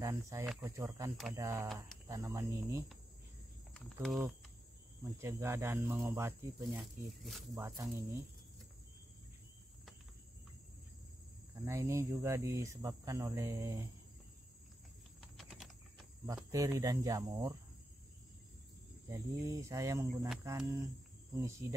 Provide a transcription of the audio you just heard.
Dan saya kocorkan pada tanaman ini untuk mencegah dan mengobati penyakit busuk batang ini, karena ini juga disebabkan oleh bakteri dan jamur. Jadi saya menggunakan fungisida.